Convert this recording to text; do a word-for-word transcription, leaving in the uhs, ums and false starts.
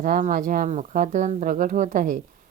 माझ्या मुखातून प्रगट होत आहे.